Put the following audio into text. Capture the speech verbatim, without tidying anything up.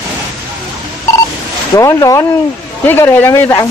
ศูนย์ศูนย์ที่เกิดเหตุยังมีแสง